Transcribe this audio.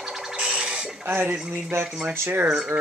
I didn't lean back in my chair.